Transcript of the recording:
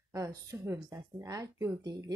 su hövzəsinə göl deyilir.